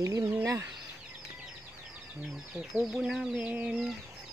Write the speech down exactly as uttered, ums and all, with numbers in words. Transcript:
Dilim na. Yung kukubo namin.